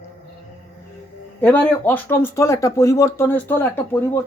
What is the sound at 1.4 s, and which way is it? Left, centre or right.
Speech, centre.